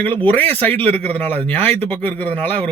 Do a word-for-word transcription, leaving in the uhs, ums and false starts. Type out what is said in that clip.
ஒரே சைடுல இருக்கிறதுனால, நியாயத்து பக்கம் இருக்கிறதுனால அவர்.